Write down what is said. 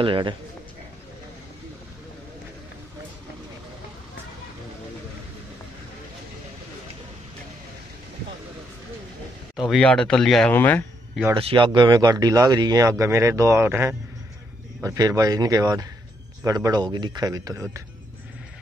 यार। तो अभी यार तो लिया हूँ मैं यार, सी आगे में गाड़ी लाग रही है, आगे मेरे दो और हैं और फिर भाई इनके बाद गड़बड़ होगी दिखा भी तो।